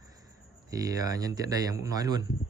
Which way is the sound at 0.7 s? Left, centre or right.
Centre.